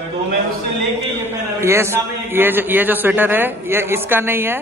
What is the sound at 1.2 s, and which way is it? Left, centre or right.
A man's voice, centre.